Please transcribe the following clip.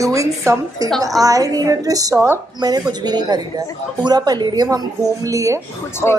Doing something. I needed to shop. मैंने कुछ भी नहीं खरीदा है। पूरा पैलेडियम हम घूम लिए और।